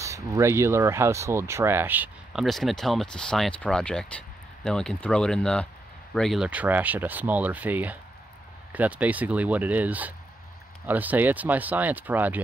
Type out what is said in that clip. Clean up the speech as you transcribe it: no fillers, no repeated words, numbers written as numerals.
Regular household trash. I'm just going to tell them it's a science project. Then we can throw it in the regular trash at a smaller fee. Because that's basically what it is. I'll just say it's my science project.